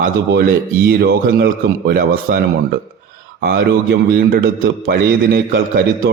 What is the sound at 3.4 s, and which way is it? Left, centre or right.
A man's voice, right.